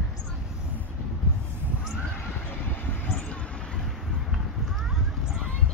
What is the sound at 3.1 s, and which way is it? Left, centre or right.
Vehicle, centre.